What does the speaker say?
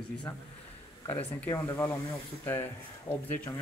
Zisă, care se încheie undeva la 1880.